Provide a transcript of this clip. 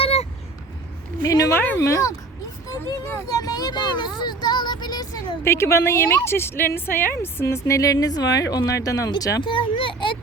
Menü var mı? Yok. İstediğiniz yemeği menüsüz de alabilirsiniz. Peki bana yemek çeşitlerini sayar mısınız? Neleriniz var? Onlardan alacağım. Bir tane et.